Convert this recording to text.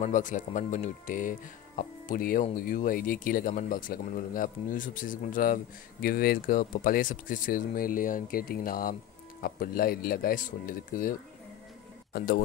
Comment பாக்ஸில் comment பண்ணிவிட்டு அப்படியே உங்கள் யூஐடியை கீழே கமெண்ட் பாக்ஸில் கமெண்ட் பண்ணுங்கள். அப்போ நியூ சப்ஸ்கிரைப் பண்ணுறா கிவ்வே இருக்குது, இப்போ பழைய சப்ஸ்கிரிப்ஷன் எதுவுமே இல்லையான்னு கேட்டிங்கன்னா அப்படிலாம் இல்லை கைஸ், ஒன்று இருக்குது. அந்த.